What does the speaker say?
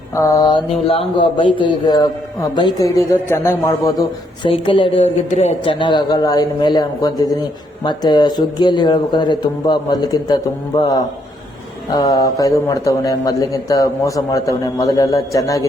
ನೀವು long bike, ಈಗ bike ಹಿಡಿದ್ರೆ ಚೆನ್ನಾಗಿ ಮಾಡ್ಬೋದು. ಸೈಕಲ್ ಹಿಡಿಯೋರ್ಗಿದ್ರೆ ಚೆನ್ನಾಗಿ ಆಗಲ್ಲ ಇನ್ನು ಮೇಲೆ ಅನ್ಕೊತಿದ್ದೀನಿ. ಮತ್ತು ಸ್ವಿಗ್ಗಿಯಲ್ಲಿ ಹೇಳ್ಬೇಕಂದ್ರೆ ತುಂಬ ಮೊದಲಿಗಿಂತ ತುಂಬ ಇದು ಮಾಡ್ತವನೆ, ಮೊದಲಿಗಿಂತ ಮೋಸ ಮಾಡ್ತವನೆ. ಮೊದಲೆಲ್ಲ ಚೆನ್ನಾಗಿ.